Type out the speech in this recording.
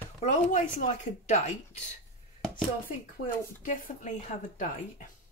Well, I always like a date, so I think we'll definitely have a date.